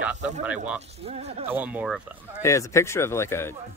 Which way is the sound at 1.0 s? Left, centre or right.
Right.